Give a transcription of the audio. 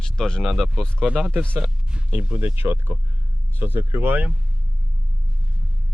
Теж треба поскладати все, і буде чітко. Все закриваємо.